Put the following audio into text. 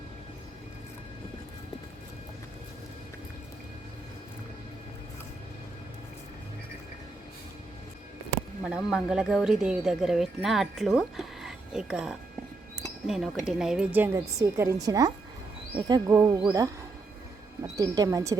మనం మంగళగౌరీ దేవి దగ్గర పెట్టిన అట్లు ఇక నేను ఒకటి నైవేద్యంగా స్వీకరించిన. ఇక గోవు కూడా మరి తింటే మంచిది.